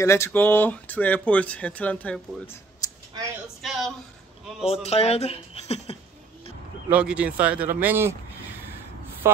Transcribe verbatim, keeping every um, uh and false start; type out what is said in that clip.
Let's go to airport, Atlanta airport. All right, let's go. Almost Oh, tired? Luggage inside. There are many.